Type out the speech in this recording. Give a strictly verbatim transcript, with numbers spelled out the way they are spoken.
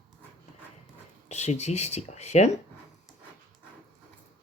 trzydzieści osiem.